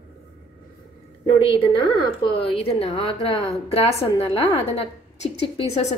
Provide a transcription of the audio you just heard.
ನೋಡಿ, ಇದನ್ನ ಆಗ್ರಾ ಗ್ರಾಸ್ ಅನ್ನಲ್ಲ, ಅದನ್ನು ಚಿಕ್ಕ ಚಿಕ್ಕ ಪೀಸಸ್.